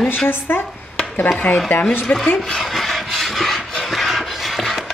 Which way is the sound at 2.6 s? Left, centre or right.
Centre.